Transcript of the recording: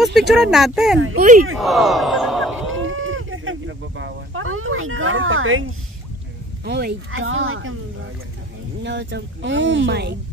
Picturean natin. Uy! Oh my God. Oh my God. I feel like I'm No, it's a, oh my.